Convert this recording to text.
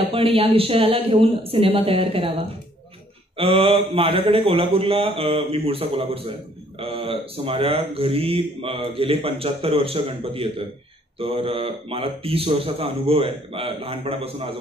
आपण या विषयाला घेऊन सिनेमा तयार करावा? माझ्याकडे कोल्हापूरला, मी मूळचा कोल्हापूरचा आहे, सो माझ्या घरी गेले 75 वर्ष गणपती येतोय, तर मला 30 वर्षाचा अनुभव आहे. लहानपणापासून.